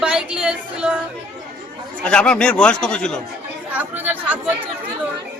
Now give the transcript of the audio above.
Bike নিয়ে এসেছিল। আচ্ছা, আপনার মেয়ের বয়স কত ছিল? আফরোজার 7 বছর ছিল।